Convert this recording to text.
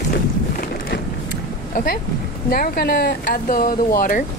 Okay, now we're gonna add the water.